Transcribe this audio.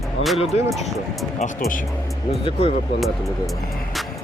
А ви людина чи що? А хто ще? Ну, з якої ви планети людина?